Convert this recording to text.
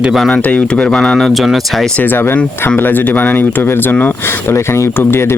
যদি বানান, তাই ইউটিউবের বানানোর জন্য সাইজে যাবেন। থাম্বনেল যদি বানান ইউটিউবের জন্য, তাহলে এখানে ইউটিউব দিয়ে দিবেন।